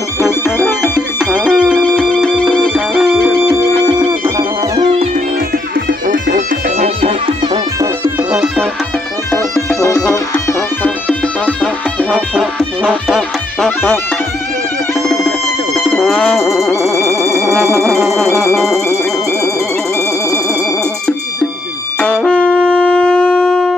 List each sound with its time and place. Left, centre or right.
1.4 s music: centre
1.8 s music: centre
11.1 s music: centre
12.1 s music: centre
15.0 s music: centre
17.1 s music: left
17.7 s music: centre
22.0 s shofar: centre